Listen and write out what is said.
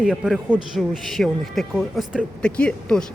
Я переходжу ще у них такі теж.